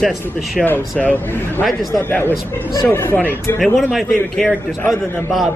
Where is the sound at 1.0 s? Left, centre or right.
Left.